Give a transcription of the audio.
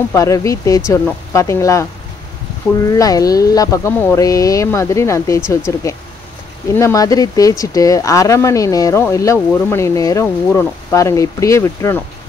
பரவி தேய்ச்சிடணும். பார்த்தீங்களா, ஃபுல்லாக எல்லா பக்கமும் ஒரே மாதிரி நான் தேய்ச்சி வச்சுருக்கேன். இந்த மாதிரி தேய்ச்சிட்டு அரை மணி நேரம் இல்லை 1 மணி நேரம் ஊறணும். பாருங்கள், இப்படியே விட்டுறணும்.